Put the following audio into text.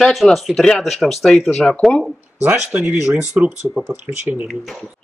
У нас тут рядышком стоит уже аккум. Знаешь, что не вижу? Инструкцию по подключению не вижу.